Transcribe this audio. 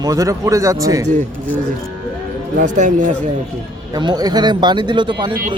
মধুটা পুড়ে যাচ্ছে। জি জি জি, last time নিয়ে আসি আর কি। এখানে পানি দিলেও তো পানি পুড়ে।